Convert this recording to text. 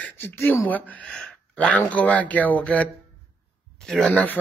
Chitimbwa, banko bake abo kati banafa.